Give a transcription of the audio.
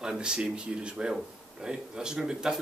And the same here as well, right? This is going to be difficult.